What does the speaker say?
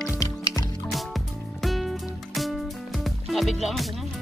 Nabigla nga na.